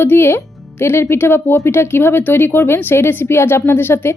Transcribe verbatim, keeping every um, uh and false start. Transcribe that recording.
দিয়ে তেলের পিঠে বা পুয়া পিঠা কীভাবে তৈরি করবেন সেই রেসিপি আজ আপনাদের সাথে।